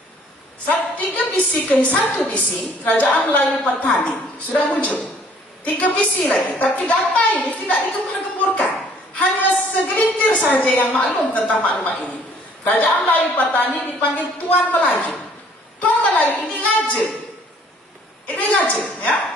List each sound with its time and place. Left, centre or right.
0.7 s a woman's voice: left
8.4 s a sound: left
10.5 s a woman's voice: left
11.4 s a woman's voice: left
15.8 s a sound: left
18.2 s a woman's voice: left